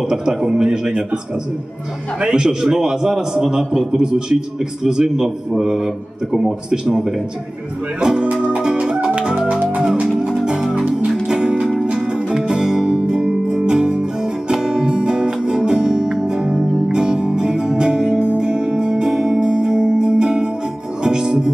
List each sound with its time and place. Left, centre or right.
0.0 s a man's voice: centre
2.2 s a man's voice: centre
8.0 s music: centre